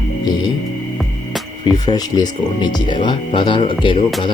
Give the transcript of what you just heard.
ပြီးရင် refresh list ကိုနှိပ်ကြည့်လိုက်ပါ။ Brother တို့အကယ်လို့ brother